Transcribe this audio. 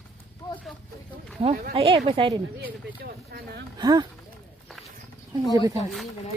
ฮะไอเอกไปใส่ดิ ฮะ จะไปทาง